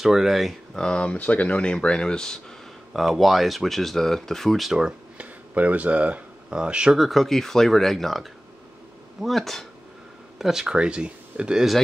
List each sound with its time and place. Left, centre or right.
0.0 s speech: centre
0.7 s speech: left
1.7 s speech: centre
2.9 s speech: centre
5.1 s speech: right
6.5 s speech: centre
7.0 s speech: centre
10.4 s speech: centre
10.7 s speech: right